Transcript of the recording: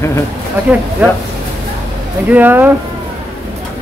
Oke, ya. Thank you ya.